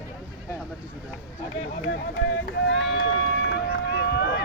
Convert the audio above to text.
সাদা টিস্যুটা।